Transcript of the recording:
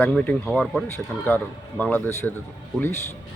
meeting হওয়ার পরে সেখানকার বাংলাদেশের পুলিশ